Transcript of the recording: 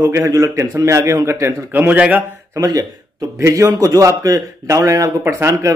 हो गए हैं, जो लोग टेंशन में आ गए हैं, उनका टेंशन कम हो जाएगा, समझ गए। तो भेजिए उनको, जो आपके डाउनलाइन आपको परेशान कर।